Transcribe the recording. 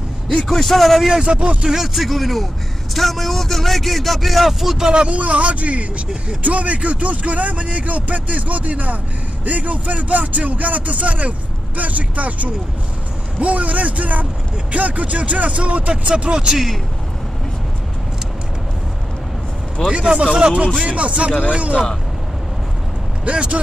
I koji sada navijaju za Bosnu i Hercegovinu. S nama je ovdje legenda BH fudbala Mujo Hadžić. Čovjek koji u Turskoj najmanje igrao 15 godina. Igrao u Fenerbahčeu, u Galatasarayu, Beşiktaşu. Mujo, reci nam kako će večeras ova utakmica proći. Imamo sada problema sa Mujom. Nešto.